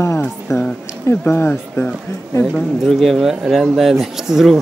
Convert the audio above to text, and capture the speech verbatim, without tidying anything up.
Basta, e basta, e basta. Drugi varijant da je nešto drugo.